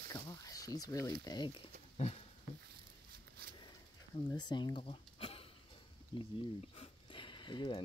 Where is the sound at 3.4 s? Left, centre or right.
Right.